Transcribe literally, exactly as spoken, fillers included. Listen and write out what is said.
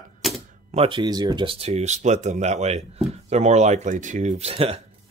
Much easier just to split them that way. They're more likely to